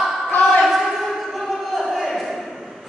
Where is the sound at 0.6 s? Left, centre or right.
Centre.